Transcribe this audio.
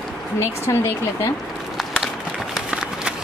Next हम देख लेते हैं।